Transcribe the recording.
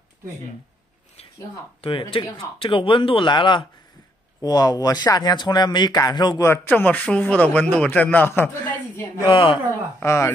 对，挺好。对，这个温度来了，我夏天从来没感受过这么舒服的温度，真的。多待几天吧。啊。